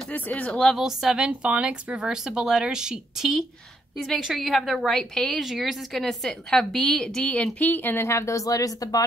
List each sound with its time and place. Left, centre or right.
0.1 s a woman's voice: left
0.7 s a woman's voice: centre
5.4 s a woman's voice: centre; by 8.1 s left
8.1 s speech: left